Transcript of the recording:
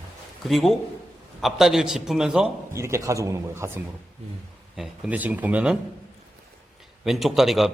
그리고 앞다리를 짚으면서 이렇게 가져오는 거예요, 가슴으로. 예, 근데 지금 보면은 왼쪽 다리가